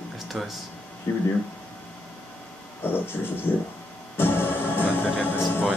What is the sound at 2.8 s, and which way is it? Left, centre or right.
Vehicle, left.